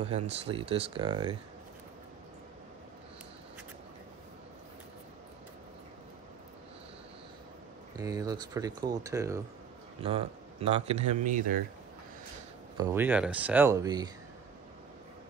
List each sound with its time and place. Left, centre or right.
0.3 s speech: centre
8.0 s speech: centre
12.7 s speech: centre